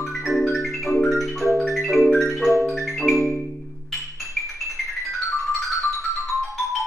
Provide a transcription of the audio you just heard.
(no speech)